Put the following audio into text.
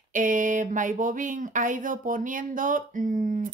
MyBobbin ha ido poniendo